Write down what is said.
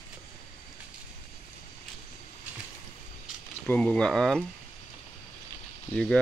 Pembungaan juga.